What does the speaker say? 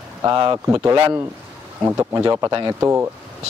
Kebetulan untuk menjawab pertanyaan itu,